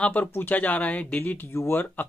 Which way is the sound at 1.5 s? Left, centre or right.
Left.